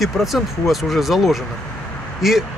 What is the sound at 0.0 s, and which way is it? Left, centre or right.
Speech, centre.